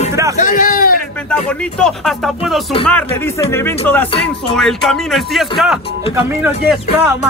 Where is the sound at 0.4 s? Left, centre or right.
Left.